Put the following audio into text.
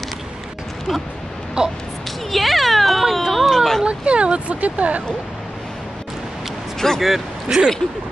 Oh, it's cute. Oh my god, look at it. Let's look at that. Oh. It's pretty good.